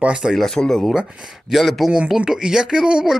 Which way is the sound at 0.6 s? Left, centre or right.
Left.